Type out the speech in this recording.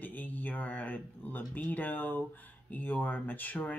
Your libido, your maturity.